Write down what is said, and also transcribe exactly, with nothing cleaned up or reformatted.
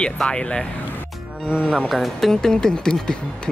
สียใจเลย นำกันตึ้งตึ้งตึ้งตึ้งตึ้ง。